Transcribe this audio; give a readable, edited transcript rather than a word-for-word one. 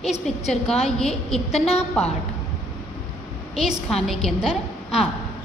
इस पिक्चर का ये इतना पार्ट इस खाने के अंदर आप।